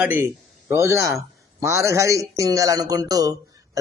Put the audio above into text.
రోజున మార్గళి తింగల్ అనుకుంటూ.